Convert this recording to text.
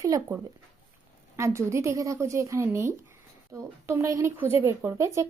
Fill up করবে। আর যদি দেখে থাকো যে এখানে নেই, তো তোমরা এখানে খুঁজে বের করবে যে।